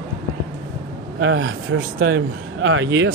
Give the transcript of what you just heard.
First time, yes.